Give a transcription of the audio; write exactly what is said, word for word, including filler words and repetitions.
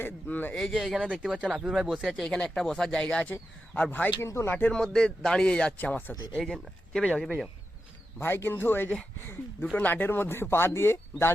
এই যে এখানে দেখতে পাচ্ছেন আফির ভাই বসে আছে, এখানে একটা বসার জায়গা আছে। আর ভাই কিন্তু নাটের মধ্যে দাঁড়িয়ে যাচ্ছে আমার সাথে। এই যে চেপে যাও, চেপে যাও। ভাই কিন্তু এই যে দুটো নাটের মধ্যে পা দিয়ে দাঁড়িয়ে।